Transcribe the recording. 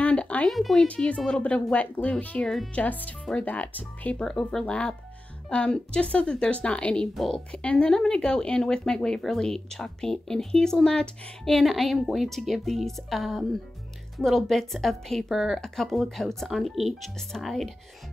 And I am going to use a little bit of wet glue here just for that paper overlap, just so that there's not any bulk. And then I'm going to go in with my Waverly chalk paint in hazelnut, and I am going to give these little bits of paper a couple of coats on each side.